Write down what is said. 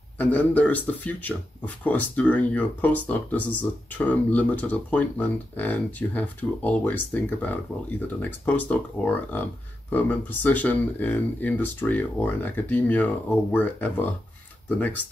And then there is the future. Of course, during your postdoc, this is a term-limited appointment, and you have to always think about, well, either the next postdoc or permanent position in industry or in academia or wherever the next